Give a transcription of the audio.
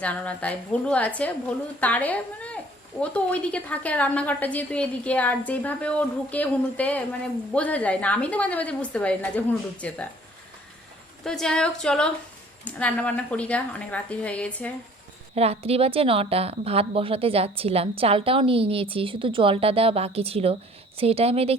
জানো না তাই। ভুলু আছে, ভুলু তারে মানে ও তো ওইদিকে থাকে, আর রান্নাঘরটা যেহেতু এদিকে, আর যেভাবে ও ঢুকে হুনুতে মানে বোঝা যায় না, আমি তো মাঝে মাঝে বুঝতে পারি না যে হুনু ঢুকছে তা। তো যাই হোক চলো রান্না বান্না করি গা, অনেক রাত্রি হয়ে গেছে। রাত্রি বাজে 9টা, ভাত বসাতে যাচ্ছিলাম, চালটাও নিয়ে নিয়েছি, শুধু জলটা দেওয়া বাকি ছিল। সেই টাইমে।